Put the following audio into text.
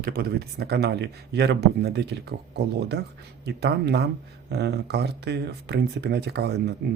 Подивитись на каналі, я робив на декількох колодах, і там нам карти, в принципі, натякали.